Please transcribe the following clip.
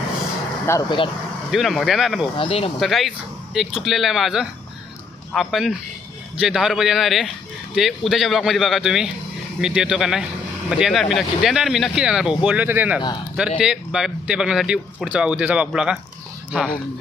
10 रुपये काढ. देऊ ना मग, देणार ना भाऊ. हा, दे ना मग. तर काहीच एक चुकलेलं आहे माझं. आपण जे 10 रुपये देणार आहे ते उद्याच्या ब्लॉगमध्ये बघा तुम्ही, मी देतो का नाही. मग देणार मी नक्की, देणार मी नक्की देणार भाऊ, बोललो तर देणार. तर ते बघण्यासाठी पुढचा उद्याचा ब्लॉग बघा. हां.